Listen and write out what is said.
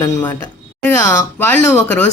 అనమాట. వాళ్ళు ఒకరోజు.